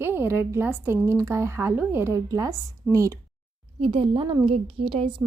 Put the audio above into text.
2 glass ತೆಂಗಿನಕಾಯಿ ಹಾಲು, 2 glass ನೀರು. ಇದೆಲ್ಲ ನಮಗೆ ಗೀ ರೈಸ್.